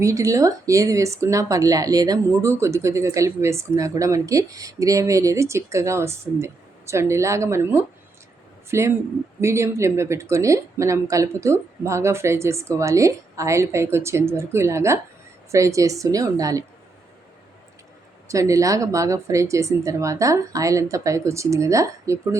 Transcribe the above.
వీటిలో ఏది వేసుకున్నా పర్లే, లేదా మూడు కొద్ది కొద్దిగా కలిపి వేసుకున్నా కూడా మనకి గ్రేవీ అనేది చిక్కగా వస్తుంది. చూడండి, ఇలాగ మనము ఫ్లేమ్ మీడియం ఫ్లేమ్లో పెట్టుకొని మనం కలుపుతూ బాగా ఫ్రై చేసుకోవాలి. ఆయిల్ పైకి వచ్చేంత వరకు ఇలాగా ఫ్రై చేస్తూనే ఉండాలి. చూడండి, ఇలాగ బాగా ఫ్రై చేసిన తర్వాత ఆయిల్ అంతా పైకి వచ్చింది కదా. ఇప్పుడు.